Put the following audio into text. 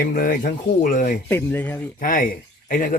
ต็มเลยทั้งคู่เลย ปิ่มเลยใช่ไหมพี่ ใช่ไอ้นั่นก็